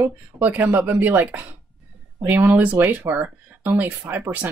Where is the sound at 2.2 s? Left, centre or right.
Right.